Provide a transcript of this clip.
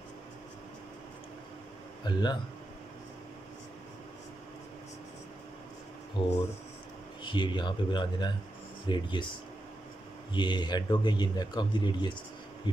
Ulna, और ये यहाँ पे बना देना है रेडियस। ये हेड हो गया, ये neck of the radius. ये।